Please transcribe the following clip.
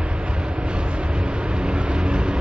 (no speech)